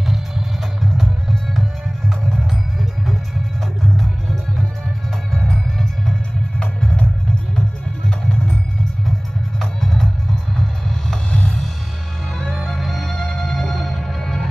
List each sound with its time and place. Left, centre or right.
1.6 s music: centre
5.3 s music: centre
6.6 s music: left
9.6 s music: centre